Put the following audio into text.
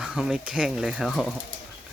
ไม่แกล้งแล้ว